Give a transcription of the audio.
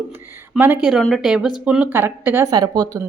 మనకి 2 టేబుల్ స్పూన్లు కరెక్ట్గా సరిపోతుంది.